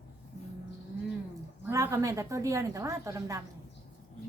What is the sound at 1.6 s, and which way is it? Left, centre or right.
A woman's voice, centre.